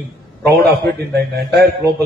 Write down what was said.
Proud of it in the entire global.